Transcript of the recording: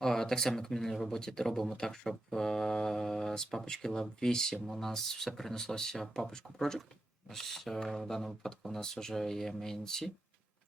Так само, як в минулій роботі, робимо так, щоб з папочки Lab 8 у нас все перенеслося в папочку Project. Ось в даному випадку у нас вже є main.c.